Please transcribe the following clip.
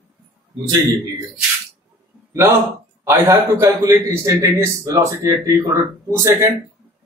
मुझे ये मिल गया। Now I have to calculate instantaneous velocity at t equal to 2 second.